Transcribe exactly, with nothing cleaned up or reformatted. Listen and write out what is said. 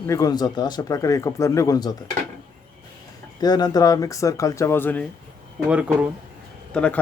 निघून जातं. अशा प्रकारे हे कपलर निघून जातं. त्यानंतर हा मिक्सर खालच्या बाजूने वर करून त्याला.